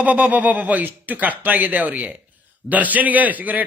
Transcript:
ಇಷ್ಟು ಕಷ್ಟ ಆಗಿದೆ ಅವರಿಗೆ. ದರ್ಶನ್ಗೆ ಸಿಗರೇಟ್.